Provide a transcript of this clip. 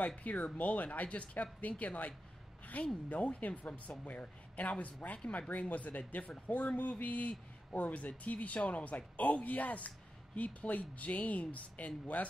By Peter Mullan. I just kept thinking, like, I know him from somewhere. And I was racking my brain, was it a different horror movie or was it a TV show? And I was like, oh yes, he played James in West.